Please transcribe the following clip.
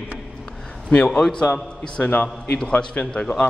W imię Ojca i Syna, i Ducha Świętego. Amen.